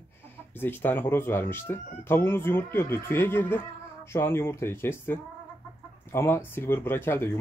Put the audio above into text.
Bize iki tane horoz vermişti. Tavuğumuz yumurtluyordu. Tüye girdi. Şu an yumurtayı kesti. Ama Silver Brakel de